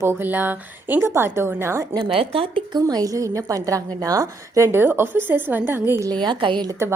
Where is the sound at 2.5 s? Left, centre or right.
Right.